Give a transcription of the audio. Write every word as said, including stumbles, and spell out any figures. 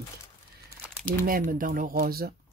Les mêmes dans le rose.